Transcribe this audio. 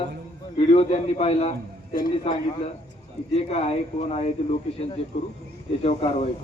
Video त्यांनी पाहिला, त्यांनी सांगितलं की जे काय आहे, कोण आहे ते लोकेशन चेक करू, त्याच्यावर कारवाई करू.